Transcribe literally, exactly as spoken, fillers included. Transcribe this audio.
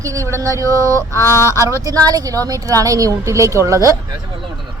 ഇനി ഇവിടുന്ന് ഒരു അറുപത്തിനാല് കിലോമീറ്റർ ആണ് ഇനി ഊട്ടിയിലേക്കുള്ളത്.